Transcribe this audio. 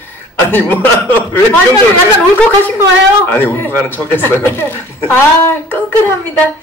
아니 뭐 왜 마지막에 약간 울컥하신 거예요? 아니 울컥하는 척했어요. 아, 끈끈합니다.